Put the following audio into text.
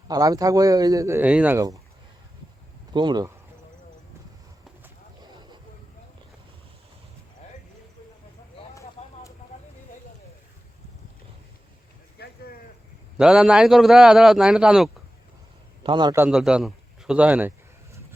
আর আমি থাকবো এই নাগাবো কুমড়ো। দাঁড়া, নাইন করুক, দাঁড়া দাঁড়া, নাইনে টানুক, টান আর টান, টানো, সোজা হয় নাই।